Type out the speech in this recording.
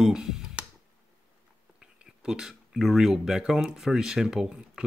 Put the reel back on, very simple.